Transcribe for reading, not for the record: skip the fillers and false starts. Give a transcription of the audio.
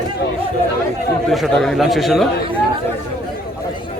2900 টাকা নিলাম শেষ হলো।